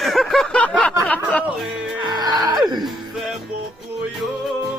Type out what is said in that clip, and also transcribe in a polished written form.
Це похую.